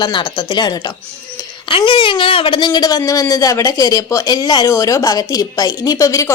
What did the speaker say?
നടത്തത്തിലാണ് കേട്ടോ. അങ്ങനെ ഞങ്ങൾ അവിടെ നിന്ന് ഇങ്ങോട്ട് വന്നത് അവിടെ കയറിയപ്പോൾ എല്ലാവരും ഓരോ ഭാഗത്ത് ഇരിപ്പായി. ഇനിയിപ്പോൾ ഇവർ